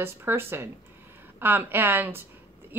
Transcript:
This person. And, you